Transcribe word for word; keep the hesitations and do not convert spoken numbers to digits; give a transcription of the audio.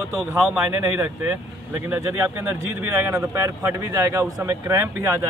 तो घाव मायने नहीं रखते, लेकिन यदि आपके अंदर जीत भी रहेगा ना तो पैर फट भी जाएगा, उस समय क्रैम्प भी आ जाएगा।